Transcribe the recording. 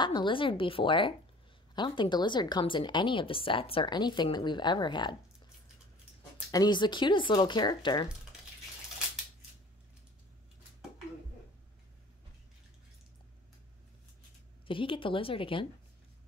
Gotten the lizard before. I don't think the lizard comes in any of the sets or anything that we've ever had. And he's the cutest little character. Did he get the lizard again?